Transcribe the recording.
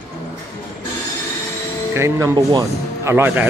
Game number 1. I like that.